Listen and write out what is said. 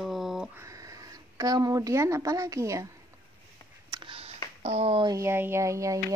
Kemudian apa lagi ya? Oh iya.